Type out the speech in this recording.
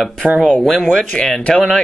Purple Wimb Witch and Tellarknight.